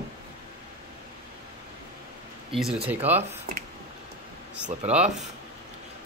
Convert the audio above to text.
Easy to take off. Slip it off.